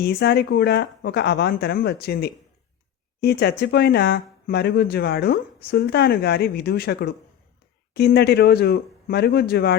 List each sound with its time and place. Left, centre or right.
0.0 s speech: left